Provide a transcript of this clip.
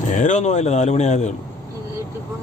നേരമൊന്നും ആയില്ല, 4 മണിയായതേ ഉള്ളൂ. വീട്ടിൽ.